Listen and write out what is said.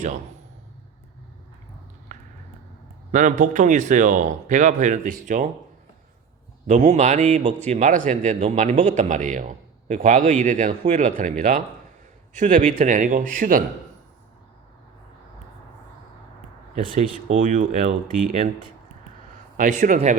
나는 복통이 있어요. 배가 아파요. 이런 뜻이죠. 너무 많이 먹지 말아서 했는데 너무 많이 먹었단 말이에요. 과거 일에 대한 후회를 나타냅니다. Should have eaten이 아니고 shouldn't. shouldn't. I shouldn't have.